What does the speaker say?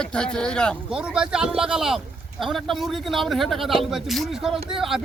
গরু বাইচে আলু লাগালাম, এখন একটা মুরগি কিনা আমরা সে টাকা দিয়ে আলু বাইচে মুনিশ খরচ দিয়ে। আর।